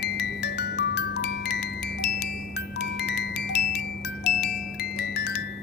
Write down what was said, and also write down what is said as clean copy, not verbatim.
(no speech)